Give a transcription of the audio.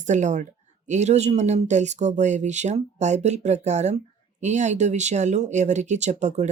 The lord. ఈరోజు మనం తెలుసుకోబోయే విషయం, బైబిల్ ప్రకారం ఈ 5 విషయాలు ఎవరికీ చెప్పకూడదు.